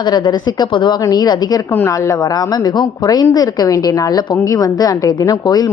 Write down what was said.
தரிசிக்க பொதுவாக நீர் அதிகரிக்கும் நாளில் வராமல் மிகவும் குறைந்து இருக்க வேண்டிய நாளில் பொங்கி வந்து அன்றைய தினம் கோயில்.